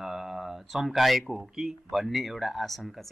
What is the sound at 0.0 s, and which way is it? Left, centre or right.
Speech, centre.